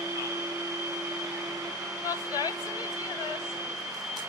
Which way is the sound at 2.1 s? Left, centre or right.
Left.